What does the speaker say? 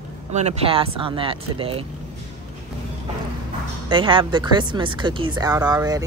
I'm gonna pass on that today. They have the Christmas cookies out already.